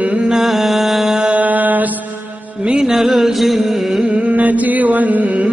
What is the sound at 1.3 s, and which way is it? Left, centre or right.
Music, right.